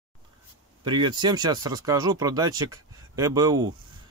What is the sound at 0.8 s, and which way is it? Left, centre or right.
Speech, centre.